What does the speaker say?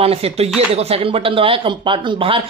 से। तो ये देखो सेकंड बटन दबाया, कंपार्टमेंट बाहर।